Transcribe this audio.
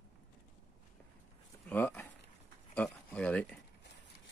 Voilà. Ah, regardez.